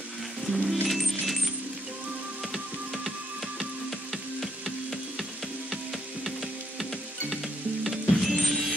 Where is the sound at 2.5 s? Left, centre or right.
Centre.